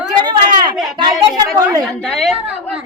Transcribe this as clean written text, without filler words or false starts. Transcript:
ચેડીવાળા કાયદેસર બોલે.